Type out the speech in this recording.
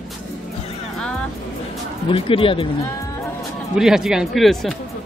물 끓여야 되구나. 물이 아직 안 끓었어.